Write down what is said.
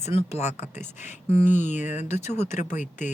Ну, плакатись. Ні, до цього треба йти.